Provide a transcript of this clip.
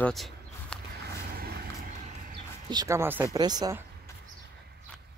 Roți. Deci cam asta e presa.